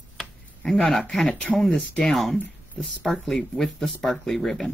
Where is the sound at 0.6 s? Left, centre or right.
Centre.